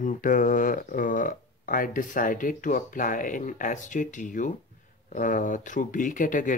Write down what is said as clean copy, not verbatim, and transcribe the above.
I decided to apply in SJTU through B category.